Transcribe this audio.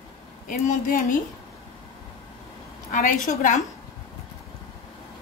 এর মধ্যে আমি 250 গ্রাম।